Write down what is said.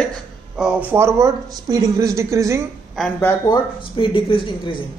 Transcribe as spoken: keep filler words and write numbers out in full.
Uh, forward speed increase decreasing and backward speed decrease increasing.